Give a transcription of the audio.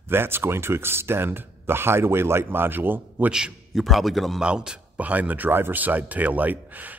That's going to extend the Hydaway light module, which you're probably going to mount behind the driver's side tail light.